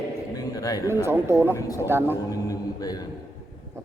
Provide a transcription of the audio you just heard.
หนึ่งก็ได้ หนึ่งสองตัวเนาะ หนึ่งสอง อาจารย์เนาะ ตัวหนึ่งหนึ่งไปนั่น ครับ